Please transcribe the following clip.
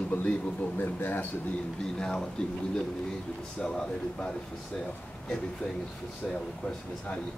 Unbelievable mendacity and venality. We live in the age of the sellout. Everybody for sale. Everything is for sale. The question is how you